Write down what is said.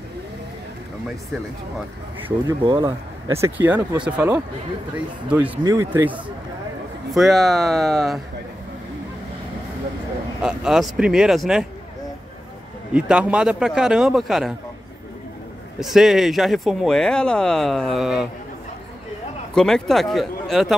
É uma excelente moto. Show de bola. Essa aqui ano que você falou? 2003. 2003. Foi as primeiras, né? E tá arrumada pra caramba, cara. Você já reformou ela? Como é que tá aqui? Ela tá